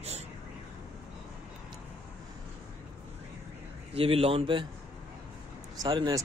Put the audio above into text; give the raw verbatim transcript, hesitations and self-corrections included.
ये भी लॉन पे सारे नेस्ट।